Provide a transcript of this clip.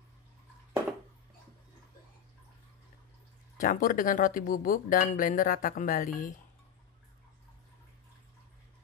Campur dengan roti bubuk dan blender rata kembali.